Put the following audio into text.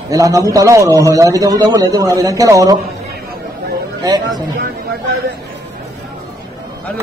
E l'hanno avuta loro, l'avete avuta voi, la devono avere anche loro.